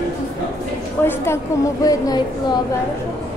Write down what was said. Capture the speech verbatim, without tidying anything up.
Ось так кому видно Ейфелева вежа.